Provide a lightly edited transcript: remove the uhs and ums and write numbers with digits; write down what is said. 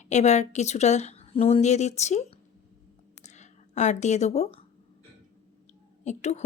এবার কিছুটা নুন দিয়ে দিচ্ছি আর দিয়ে দেবো একটু।